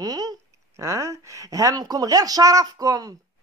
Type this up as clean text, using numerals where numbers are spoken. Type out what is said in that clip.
ها همكم غير شرفكم.